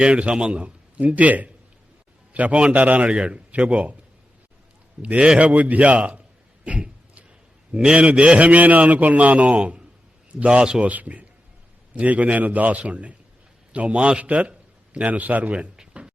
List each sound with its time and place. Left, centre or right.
0.0 s a man's voice: right
5.0 s a man's voice: right
6.7 s a sound: right
7.9 s a man's voice: centre
10.8 s a man's voice: right
15.7 s a sound: centre